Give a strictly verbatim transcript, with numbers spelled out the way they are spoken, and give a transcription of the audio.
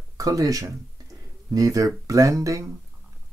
collision, neither blending.